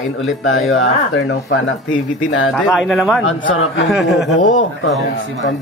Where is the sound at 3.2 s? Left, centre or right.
Left.